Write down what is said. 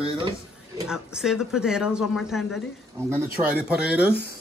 Potatoes. Say the potatoes one more time, Daddy. I'm going to try the potatoes.